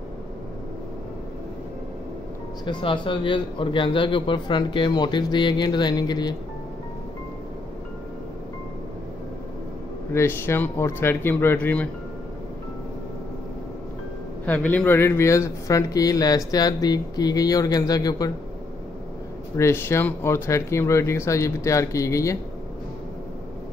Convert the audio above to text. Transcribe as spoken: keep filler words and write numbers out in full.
इसके साथ साथ ये ऑर्गेन्जा के ऊपर फ्रंट के मोटिव्स दिए गए हैं डिज़ाइनिंग के लिए, रेशम और थ्रेड की एम्ब्रॉयडरी में। Heavily embroidered viewers front की लेस तैयार दी की गई है ऑर्गेन्जा के ऊपर, रेशम और थ्रेड की एम्ब्रॉयडरी के साथ ये भी तैयार की गई है।